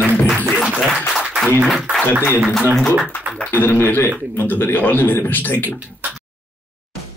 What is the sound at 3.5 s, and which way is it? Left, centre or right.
Speech, left.